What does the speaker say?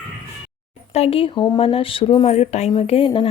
ಕರೆಕ್ಟಾಗಿ ಹೋಮನ ಶುರು ಮಾಡೋ ಟೈಮಿಗೆ ನನ್ನ.